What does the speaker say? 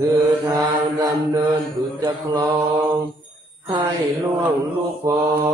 คือทางดำเนินดุจคลอง ให้ล่วงลุโป